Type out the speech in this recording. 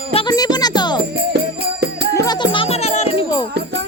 তখন নিব না তো, নিব তোর মামার আর নিব।